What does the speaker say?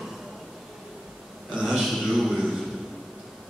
And it has to do with